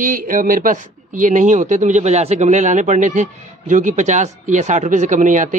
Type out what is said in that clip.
मेरे पास ये नहीं होते तो मुझे बाज़ार से गमले लाने पड़ने थे, जो कि 50 या 60 रुपये से कम नहीं आते।